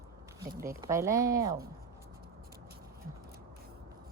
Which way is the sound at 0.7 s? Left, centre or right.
Centre.